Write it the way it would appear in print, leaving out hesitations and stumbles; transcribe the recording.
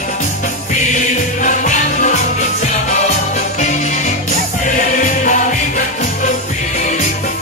Fino a quando non vinciamo, se la vita è tutto qui.